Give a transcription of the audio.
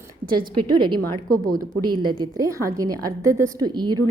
ಜಜ್ಜಿಬಿಟ್ಟು ready ಮಾಡ್ಕೋಬೋದು ಪುಡಿ ಇಲ್ಲದಿದ್ದರೆ. ಹಾಗೆಯೇ ಅರ್ಧದಷ್ಟು ಈರುಳ್ಳಿ.